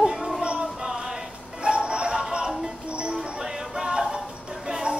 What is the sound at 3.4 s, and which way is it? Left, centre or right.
Music, right.